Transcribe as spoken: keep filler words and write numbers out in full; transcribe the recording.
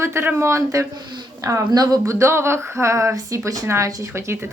Ремонти в новобудовах, всі починають хотіти.